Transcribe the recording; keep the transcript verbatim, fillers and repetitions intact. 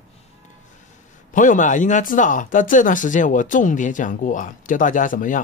朋友们啊，应该知道啊，在这段时间我重点讲过啊，教大家怎么样。